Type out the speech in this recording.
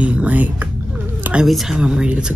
Like, every time I'm ready to